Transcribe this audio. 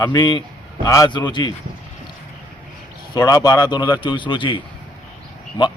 आम्ही आज रोजी 16/12/2024 रोजी.